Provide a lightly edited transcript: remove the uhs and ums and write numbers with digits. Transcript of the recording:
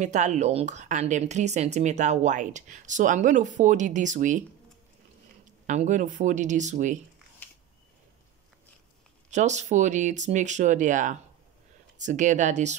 Long and then 3 centimeter wide. So I'm going to fold it this way. I'm going to fold it this way. Just fold it, make sure they are together this